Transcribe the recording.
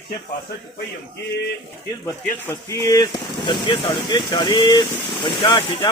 165 रुपये MG, 30, 32, 35, 36, 38, 40, 45.